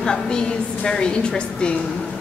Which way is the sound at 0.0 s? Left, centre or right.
Centre.